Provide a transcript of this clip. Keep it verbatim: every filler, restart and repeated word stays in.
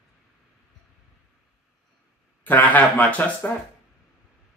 Can I have my chest back?